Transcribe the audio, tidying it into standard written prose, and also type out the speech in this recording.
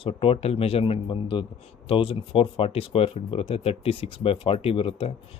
So total measurement ಬಂದು 1440 square feet ಬರುತ್ತೆ, 36 by 40 ಬರುತ್ತೆ.